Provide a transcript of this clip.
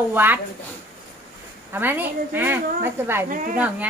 วัด เอามานี่ มาสบายดีพี่น้อง